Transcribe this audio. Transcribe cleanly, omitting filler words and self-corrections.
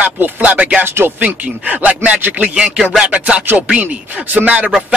Rap will flabbergast your thinking, like magically yanking rabbits out your beanie. As a matter of fact,